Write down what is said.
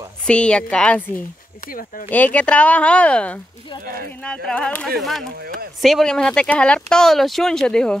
Sí, ya casi. Y sí va a estar original. Es que trabajado. Y sí va a estar original, trabajar una semana. Sí, porque imagínate que jalar todos los chunchos, dijo.